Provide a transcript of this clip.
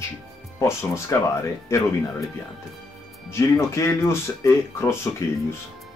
Possono scavare e rovinare le piante. Gyrinocheilus e Crossocheilus.